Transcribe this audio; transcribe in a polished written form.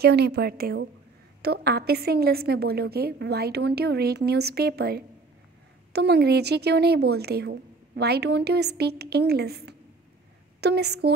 क्यों नहीं पढ़ते हो? तो आप इसे इंग्लिश में बोलोगे, why don't you read newspaper. तुम अंग्रेजी क्यों नहीं बोलते हो? Why don't you speak English. तुम स्कूल।